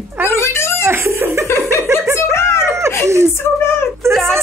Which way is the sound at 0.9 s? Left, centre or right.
Right.